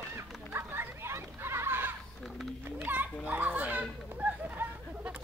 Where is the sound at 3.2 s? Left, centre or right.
Centre.